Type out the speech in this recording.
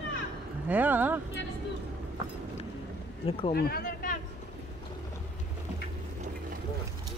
Ja. Er komen. Aan de andere kant.